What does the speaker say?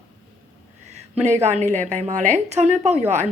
မနေ့ကနေ့လယ်ပိုင်းမှာလဲချောင်းနှပေါက်ရွာအ